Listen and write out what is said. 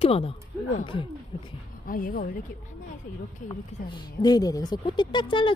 많아. 우와. 이렇게 이렇게. 아, 얘가 원래 이렇게 하나에서 이렇게 이렇게 자라네요. 네네네. 그래서 꽃대 딱 잘라.